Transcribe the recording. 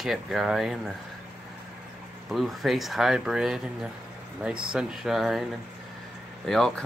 Cap guy and the Blueface hybrid and the nice sunshine, and they all come.